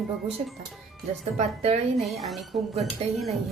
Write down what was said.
बघू शकता, जास्त पातळही नाही आणि खूप घट्टही नाही.